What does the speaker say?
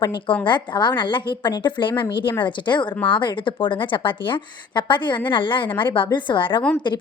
பண்ணிக்கோங்க. தவாவை நல்லா ஹீட் பண்ணிவிட்டு ஃப்ளேமை மீடியமில் வச்சுட்டு ஒரு மாவை எடுத்து போடுங்க. சப்பாத்தியை வந்து நல்லா இந்த மாதிரி பபிள்ஸ் வரவும் திருப்பி.